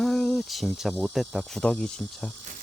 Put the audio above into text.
아유, 진짜 못됐다. 구더기 진짜.